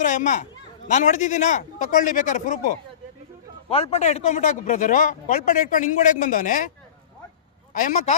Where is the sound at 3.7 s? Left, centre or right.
Left.